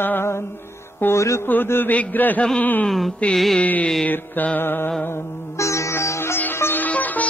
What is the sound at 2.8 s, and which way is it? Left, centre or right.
Music, centre.